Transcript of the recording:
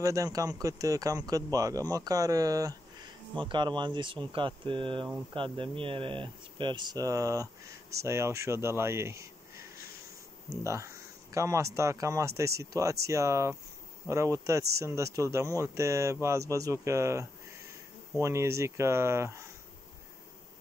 Vedem cam cât bagă. Măcar v-am zis un cat de miere, sper să iau și eu de la ei. Da. Cam asta e situația. Răutăți sunt destul de multe. V-ați văzut că unii zic că